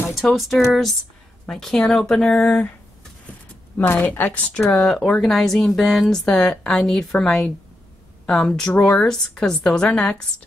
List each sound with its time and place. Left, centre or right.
0.1 s a woman's voice: centre
3.7 s speech: left
4.7 s a woman's voice: centre